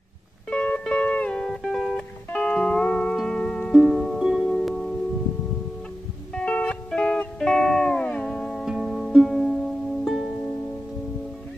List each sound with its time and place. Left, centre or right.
0.5 s music: centre
1.3 s music: centre
2.3 s music: centre
4.2 s music: centre
4.6 s music: centre
6.3 s music: centre
8.6 s music: centre